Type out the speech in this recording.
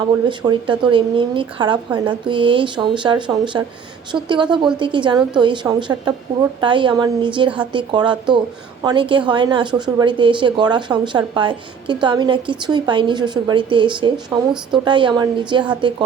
বলবে শরীরটা তোর এমনি এমনি খারাপ হয় না, তুই এই সংসার সংসার। সত্যি কথা বলতে কি জানো তো, এই সংসারটা পুরোটাই আমার নিজের হাতে করা। তো অনেকে হয় না শ্বশুরবাড়িতে এসে গড়া সংসার পায়, কিন্তু আমি না কিছুই পাইনি শ্বশুরবাড়িতে এসে, সমস্তটাই আমার নিজে হাতে।